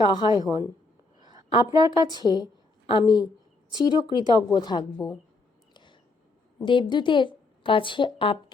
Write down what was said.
সহায় হন। আপনার কাছে আমি চিরকৃতজ্ঞ থাকব। দেবদূতের কাছে।